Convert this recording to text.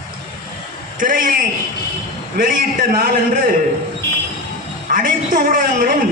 திரையில் வெளியிட்ட நாளன்று அனைத்து ஊடகங்களும்.